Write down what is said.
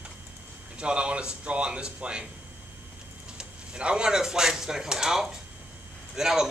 And tell it I want to draw on this plane. And I want a flange that's going to come out, then I have a